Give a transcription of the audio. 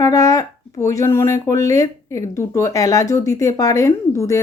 আপনারা প্রয়োজন মনে করলে দুটো এলাচও দিতে পারেন দুধের।